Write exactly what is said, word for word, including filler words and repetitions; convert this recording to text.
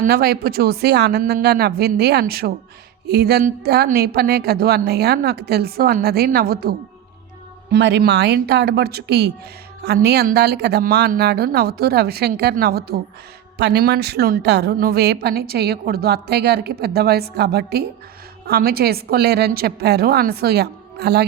అన్న వైపు చూసి ఆనందంగా నవ్వింది అంశు. ఇదంతా నీ పనే కదూ అన్నయ్య, నాకు తెలుసు అన్నది నవ్వుతూ. మరి మా ఇంటి ఆడపడుచుకి అన్నీ అందాలి కదమ్మా అన్నాడు నవ్వుతూ రవిశంకర్ నవ్వుతూ. పని మనుషులు ఉంటారు, నువ్వే పని చేయకూడదు, అత్తయ్య గారికి పెద్ద వయసు కాబట్టి ఆమె చేసుకోలేరని చెప్పారు అనసూయ. అలాగే.